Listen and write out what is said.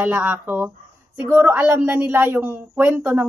Ako. Siguro alam na nila yung kwento ng